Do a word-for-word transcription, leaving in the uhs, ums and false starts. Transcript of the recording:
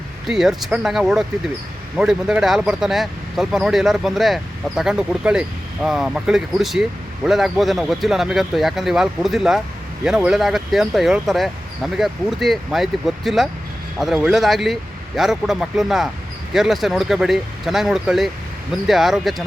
ಎರ್ಚ್ಕೊಂಡು ಹಂಗೆ ಓಡೋಗ್ತಿದ್ವಿ. ನೋಡಿ, ಮುಂದಗಡೆ ಹಾಲು ಬರ್ತಾನೆ, ಸ್ವಲ್ಪ ನೋಡಿ ಎಲ್ಲರೂ ಬಂದರೆ ಅದು ತಗೊಂಡು ಕುಡ್ಕೊಳ್ಳಿ, ಆ, ಮಕ್ಕಳಿಗೆ ಕುಡಿಸಿ, ಒಳ್ಳೇದಾಗ್ಬೋದೇನೋ ಗೊತ್ತಿಲ್ಲ ನಮಗಂತೂ. ಯಾಕಂದರೆ ಇವು ಹಾಲು ಕುಡ್ದಿಲ್ಲ, ಏನೋ ಒಳ್ಳೇದಾಗತ್ತೆ ಅಂತ ಹೇಳ್ತಾರೆ. ನಮಗೆ ಪೂರ್ತಿ ಮಾಹಿತಿ ಗೊತ್ತಿಲ್ಲ, ಆದರೆ ಒಳ್ಳೇದಾಗಲಿ. ಯಾರು ಕೂಡ ಮಕ್ಕಳನ್ನ ಕೇರ್ಲೆಸ್ಸಾಗಿ ನೋಡ್ಕೋಬೇಡಿ, ಚೆನ್ನಾಗಿ ನೋಡ್ಕೊಳ್ಳಿ, ಮುಂದೆ ಆರೋಗ್ಯ ಚೆನ್ನಾಗಿ.